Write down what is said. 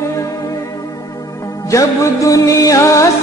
जब दुनिया।